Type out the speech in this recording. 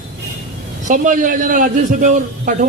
संभाजीराजांना राज्यसभेवर पाठवणार.